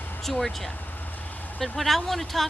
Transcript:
Georgia. But what I want to talk